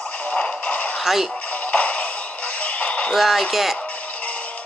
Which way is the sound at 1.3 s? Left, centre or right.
Left.